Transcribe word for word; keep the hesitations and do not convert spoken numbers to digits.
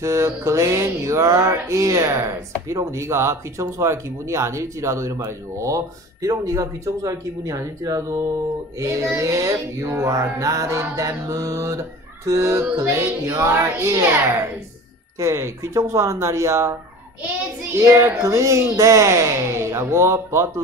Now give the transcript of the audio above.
To clean your ears. 비록 네가 귀 청소할 기분이 아닐지라도 이런 말이죠. 비록 네가 귀 청소할 기분이 아닐지라도, even if you are not in that mood to clean your ears. 오케이, 귀 청소하는 날이야. It's Ear cleaning day 라고. But.